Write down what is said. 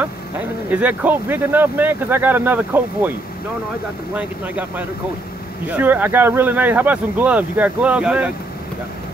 Hanging in there. Is that coat big enough, man? Because I got another coat for you. No, I got the blanket and I got my other coat. You sure? I got a really nice. How about some gloves? You got gloves, man? Yeah.